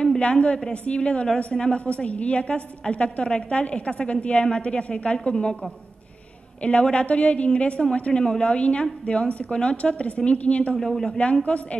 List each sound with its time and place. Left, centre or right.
0.2 s a woman's voice: left
6.6 s a woman's voice: left
8.1 s a woman's voice: left
10.8 s speech: centre
11.1 s a woman's voice: left